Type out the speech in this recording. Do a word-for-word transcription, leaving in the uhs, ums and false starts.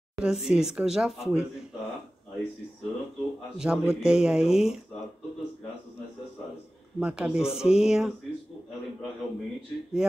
Francisco, eu já fui. Já botei aí uma cabecinha. E